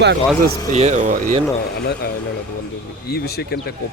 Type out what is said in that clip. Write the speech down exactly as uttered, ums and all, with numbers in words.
Causes ಏನು ಅನ ಏನು ಹೇಳೋದು, ಒಂದು ಈ ವಿಷಯಕ್ಕೆ ಅಂತ. ಕೋಪ.